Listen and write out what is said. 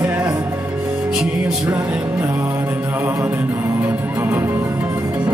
Keeps running on and on and on and on.